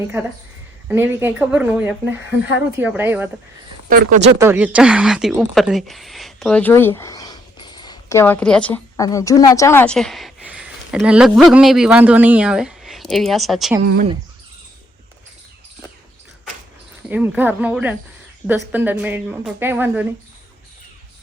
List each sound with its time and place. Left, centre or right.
0.9 s a woman's voice: centre
3.8 s speech: right
4.4 s speech: centre
13.8 s speech: right
17.1 s a woman's voice: centre